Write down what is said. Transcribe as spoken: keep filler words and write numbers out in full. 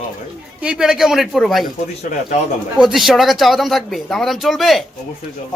এই পেয়ারা কেমন রেট পড়বে ভাই? পঁচিশশো টাকা চাওয়া দাম ভাই। পঁচিশশো টাকা চাওয়া দাম থাকবে, দামাদাম চলবে? অবশ্যই চলবে।